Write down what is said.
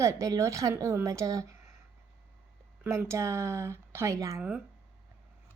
กิดเป็นรถคันอื่นมันจะถอยหลัง